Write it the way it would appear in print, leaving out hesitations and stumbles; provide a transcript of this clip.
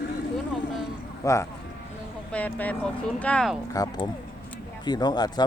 061 ว่า 168 8609 ครับผม พี่น้องอาจสา